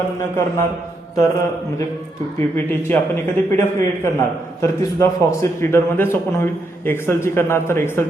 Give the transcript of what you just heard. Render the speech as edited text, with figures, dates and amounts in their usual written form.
करणार तर, म्हणजे PPTची आपण एखादी PDF create करणार तर ती सुद्धा फॉक्सिट रीडरमध्येच ओपन होईल. एक्सेलची करणार तर एक्सेल.